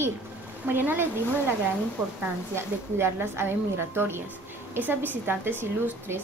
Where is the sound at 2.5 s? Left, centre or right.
Right.